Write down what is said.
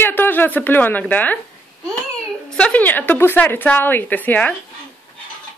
Я тоже цыпленок, да? Софья, tu būs arī cālītis, jā?